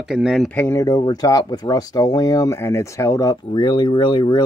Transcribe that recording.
And then painted over top with Rustoleum, and it's held up really, really, really